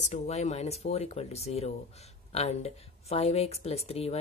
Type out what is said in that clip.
2y minus 4 equal to 0 and 5x plus 3y.